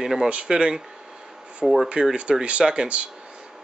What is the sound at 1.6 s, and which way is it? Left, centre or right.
Speech, centre.